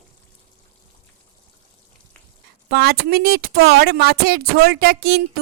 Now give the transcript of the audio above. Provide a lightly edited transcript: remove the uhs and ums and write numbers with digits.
5 minute পর মাছের ঝোলটা কিন্তু